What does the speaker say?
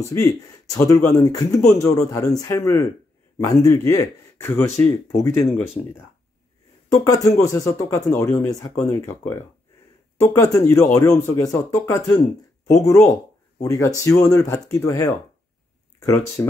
모습이 저들과는 근본적으로 다른 삶을 만들기에 그것이 복이 되는 것입니다. 똑같은 곳에서 똑같은 어려움의 사건을 겪어요. 똑같은 이런 어려움 속에서 똑같은 복으로 우리가 지원을 받기도 해요. 그렇지만